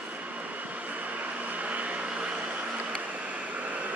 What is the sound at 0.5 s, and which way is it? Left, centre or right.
Vehicle, right.